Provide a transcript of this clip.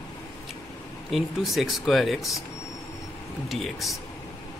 Into sec square x dx.